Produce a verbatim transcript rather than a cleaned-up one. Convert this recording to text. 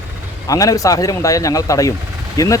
അങ്ങനെ ഒരു സാഹചര്യം ഉണ്ടായാൽ ഞങ്ങൾ തടയും. ഇന്ന്.